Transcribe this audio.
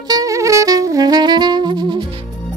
(no speech)